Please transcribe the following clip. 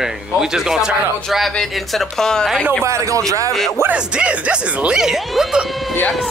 We just gonna turn up. Drive it into the pond. Ain't nobody gonna drive it. What is this? This is lit. What the? Yeah, I can